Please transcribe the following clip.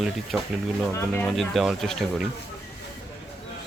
কোয়ালিটির চকলেটগুলো আপনাদের মাঝে দেওয়ার চেষ্টা করি।